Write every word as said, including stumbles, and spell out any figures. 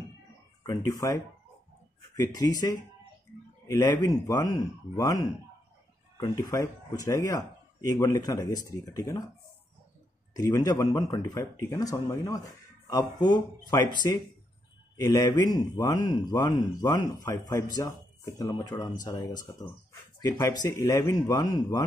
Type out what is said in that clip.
twenty five, फिर three से eleven one one twenty five, कुछ रह गया, एक वन लिखना रह गया इस थ्री का, ठीक है ना, थ्री वन जा one one twenty five, ठीक है ना, समझ में आ गई ना बात। अब वो फाइव से eleven one one one five five जा, कितना लंबा चौड़ा आंसर आएगा इसका तो। फिर फाइव से eleven one one.